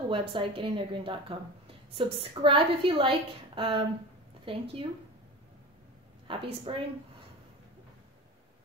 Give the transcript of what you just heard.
Website, gettingtheregreen.com. Subscribe if you like. Thank you. Happy spring.